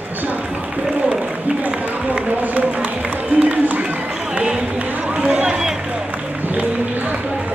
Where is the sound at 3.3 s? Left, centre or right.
Right.